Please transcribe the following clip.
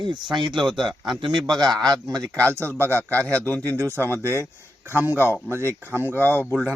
सांगितलं होतं. आणि तुम्ही बघा, आज म्हणजे कालचंच बघा, काल ह्या 2-3 दिवसामध्ये खामगाव म्हणजे खामगाव बुलढाणा.